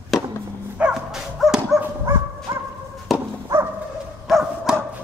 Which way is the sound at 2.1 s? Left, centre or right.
Right.